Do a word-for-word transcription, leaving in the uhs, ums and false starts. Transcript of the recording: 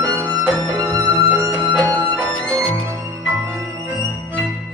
(no speech)